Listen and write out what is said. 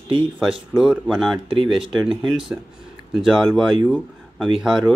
First floor, 103 Western Hills, Jalvayu Vihar Road.